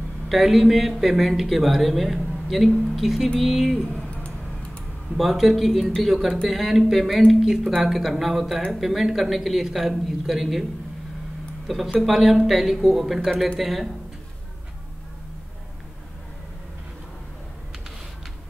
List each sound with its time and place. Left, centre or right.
0.3 s speech: centre
3.9 s a sound: left
5.1 s speech: centre
11.6 s speech: centre